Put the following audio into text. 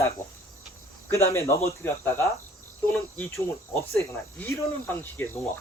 그 다음에 넘어뜨렸다가 또는 이 종을 없애거나 이러는 방식의 농업.